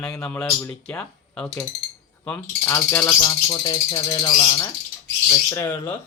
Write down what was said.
നമ്മളെ വിളിക്കുക. ഓക്കെ, അപ്പം ആൾക്കാരുള്ള ട്രാൻസ്പോർട്ടേഷൻ അവൈലബിൾ ആണ്. അപ്പോൾ ഇത്രയേ ഉള്ളൂ.